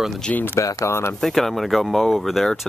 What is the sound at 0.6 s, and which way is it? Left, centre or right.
Speech, left.